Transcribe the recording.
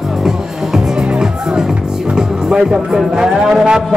ไม่จำเป็นแล้วนะครับ